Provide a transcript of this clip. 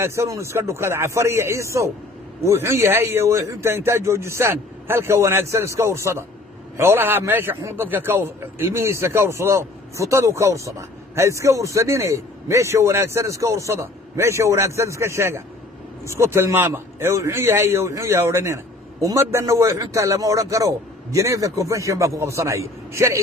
Wanaagsanuun iska dhukada. Cafar iyo Ciisow wuu xun yahay iyo way xuntahay intaa joojisaan, halka wanaagsan iska ursada. Xoolaha meesha xun dadka ka ilmihiisa ka ursado, futadu ka ursada. Ha iska ursanine, meesha wanaagsan iska ursada, meesha wanaagsan iska sheega, isku tilmaama. Ee uu xun yahay iyo uu xun yahay odhanina. Ummaddanna way xuntaa lama odhan karo. Geneva Convention baa ku qabsanaya sharci.